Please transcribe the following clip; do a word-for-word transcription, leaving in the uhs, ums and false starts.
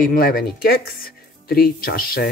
I mleveni keks, tri čaše.